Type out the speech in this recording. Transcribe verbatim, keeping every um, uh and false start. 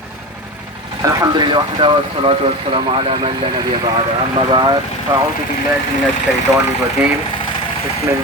আলহামদুলিল্লাহ ওয়াহদা ওয়াসসালাতু ওয়াসসালামু আলা মান লা নাবিয়্যা বা'দা, আম্মা বা'দ, ফাআউযু বিল্লাহি মিনাশ শাইতানির রাজীম। বিসমিল্লাহির।